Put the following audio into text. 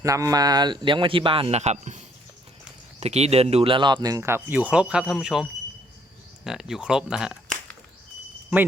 นำมาเลี้ยงไว้ที่บ้านนะครับ ตะกี้เดินดูแล้วรอบนึงครับ อยู่ครบครับท่านผู้ชม นะอยู่ครบนะฮะ ไม่